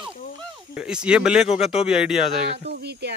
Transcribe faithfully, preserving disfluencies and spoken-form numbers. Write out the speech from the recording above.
इस ये ब्लैक होगा तो भी आइडिया आ जाएगा। तो भी।